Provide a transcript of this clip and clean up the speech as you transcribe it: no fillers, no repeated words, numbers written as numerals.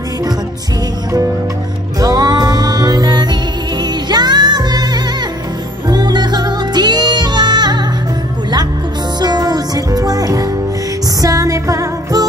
Est gratuit. Dans la vie, jamais on ne dira pour la course aux étoiles, ça n'est pas.